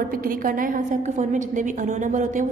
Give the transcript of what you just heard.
पे क्लिक करना है। यहाँ से आपके फ़ोन में जितने भी अननोन नंबर होते हैं वो